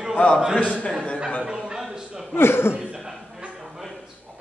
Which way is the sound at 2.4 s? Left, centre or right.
Left.